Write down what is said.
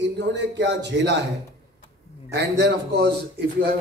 इन्होंने क्या झेला है। And then of course if you have